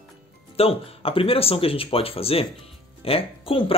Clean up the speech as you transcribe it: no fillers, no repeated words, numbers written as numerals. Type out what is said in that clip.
Então, a primeira ação que a gente pode fazer é comprar.